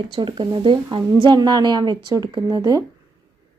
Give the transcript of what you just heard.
വെച്ച് കൊടുക്കുന്നത്. 5 എണ്ണമാണ് ഞാൻ വെച്ച് കൊടുക്കുന്നത്.